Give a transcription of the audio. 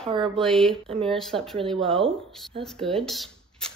Horribly. Amira slept really well, so that's good.